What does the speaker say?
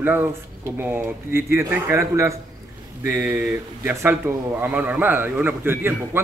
Como tiene tres carátulas de asalto a mano armada, digo, es una cuestión de tiempo.